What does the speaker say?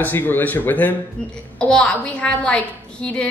A secret relationship with him? Well, we had like, he